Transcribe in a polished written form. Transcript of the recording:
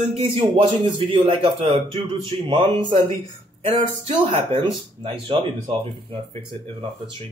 In case you're watching this video like after 2 to 3 months and the error still happens, nice job Ubisoft if you cannot fix it even after 3